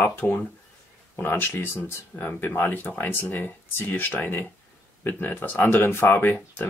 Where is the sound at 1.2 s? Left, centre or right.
Left.